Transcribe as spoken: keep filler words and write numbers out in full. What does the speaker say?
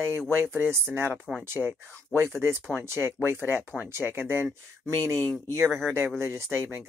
Wait for this and that point check, wait for this point check, wait for that point check. And then meaning, you ever heard that religious statement?